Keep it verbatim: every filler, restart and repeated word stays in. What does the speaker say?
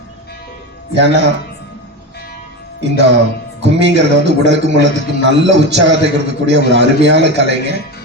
ஏன்னா இந்த கும்மிங்கிறது வந்து உடலுக்கும் உள்ளத்துக்கும் நல்ல உற்சாகத்தை கொடுக்கக்கூடிய ஒரு அருமையான கலைங்க.